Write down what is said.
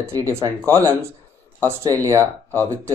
Three different columns: Australia,